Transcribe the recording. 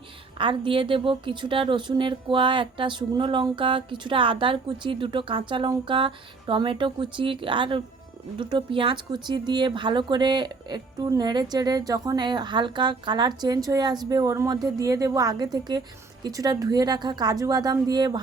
আর দিয়ে দেব কিছুটা রসুনের কোয়া, একটা শুকনো লঙ্কা, কিছুটা আদার কুচি, দুটো কাঁচা লঙ্কা, টমেটো কুচি আর দুটো পেঁয়াজ কুচি দিয়ে ভালো করে একটু নেড়ে চেড়ে যখন হালকা কালার চেঞ্জ হয়ে আসবে, ওর মধ্যে দিয়ে দেবো আগে থেকে কিছুটা ধুয়ে রাখা কাজু বাদাম দিয়ে।